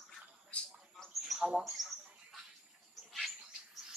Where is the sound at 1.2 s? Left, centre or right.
Centre.